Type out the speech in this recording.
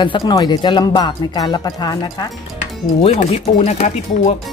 กันสักหน่อยเดี๋ยวจะลำบากในการรับประทานนะคะโอ้ยของพี่ปูนะคะพี่ปู